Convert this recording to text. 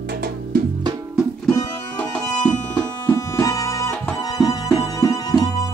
(no speech)